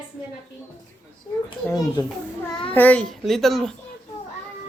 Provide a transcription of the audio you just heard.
Ayun dun. Hey, little.